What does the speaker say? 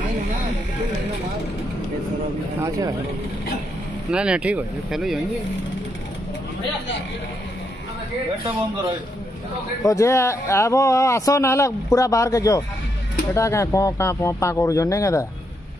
ଆଚ୍ଛା। ନାଇଁ, ନାଇଁ, ଠିକ୍ ଅଛେ, ଖେଲୁଛନ୍ ଯେ। ତ ଯେ ଆବ ଆସ, ନାହେଲେ ପୁରା ବାହାରକେ ଯ। ଏଟା କାଁ କଁ କାଁ ପଁ ପାଁ କରୁଛନ୍ ନାଇଁ କେନ୍ତା?